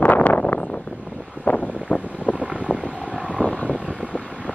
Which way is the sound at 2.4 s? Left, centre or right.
Centre.